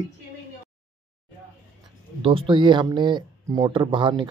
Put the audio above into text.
दोस्तों ये हमने मोटर बाहर निकाल।